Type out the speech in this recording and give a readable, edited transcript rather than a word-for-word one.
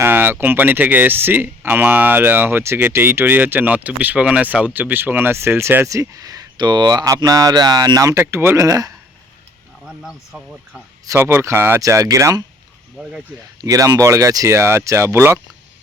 Company থেকে এসেছি। আমার হচ্ছে গিয়ে টেরিটরি হচ্ছে নর্থ 24 পরগনা, সাউথ 24 পরগনার সেলসে আছি। তো আপনার নামটা একটু বলবেন দাদা? আমার নাম সফর খাঁ। সফর খাঁ। আচ্ছা, গ্রাম? বড়গাছিয়া। গ্রাম বড়গাছিয়া। আচ্ছা, ব্লক?